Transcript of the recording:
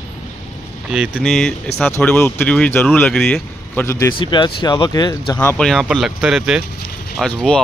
ये इतनी ऐसा थोड़ी बहुत उतरी हुई ज़रूर लग रही है, पर जो देसी प्याज की आवक है जहाँ पर यहाँ पर लगते रहते हैं, आज वो।